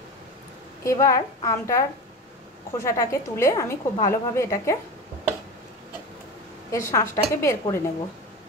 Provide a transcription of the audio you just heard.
এবার আমটার খোসাটাকে তুলে আমি খুব ভালোভাবে এটাকে এর শাঁসটাকে বের করে নেব।